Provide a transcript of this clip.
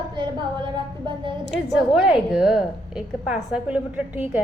आपल्याला भावाला राखी बांधायला. ते जवळ आहे ग, एक 5-6 किलोमीटर ठीक आहे.